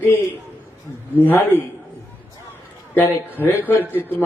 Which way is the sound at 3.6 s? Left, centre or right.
Left.